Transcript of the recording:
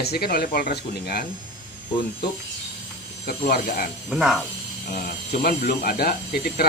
Diinisiasikan oleh Polres Kuningan untuk kekeluargaan. Benar. Cuman belum ada titik terang.